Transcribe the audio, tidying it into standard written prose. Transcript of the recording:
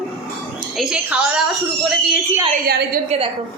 এই সেই খাওয়া দাওয়া শুরু করে দিয়েছি। আর এই যে আরেকজনকে দেখো।